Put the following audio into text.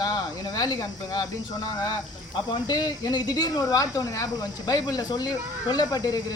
என்னை வேலைக்கு அனுப்புங்க அப்படின்னு சொன்னாங்க. அப்போ வந்துட்டு எனக்கு திடீர்னு ஒரு வார்த்தை ஒன்று ஞாபகம் வந்துச்சு. பைபிளில் சொல்லப்பட்டிருக்கிற.